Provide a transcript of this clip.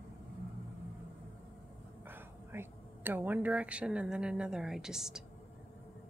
I go one direction and then another. I just.